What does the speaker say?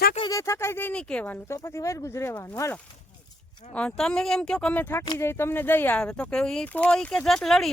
થકાઈ જાય, થકાઈ જાય નહીં કહેવાનું, તો પછી વર્ગું જ રહેવાનું. હાલો, તમે એમ કહો કે અમે થાકી જાય, તમને દયા આવે તો કે એ તો એ કે જટ લડી.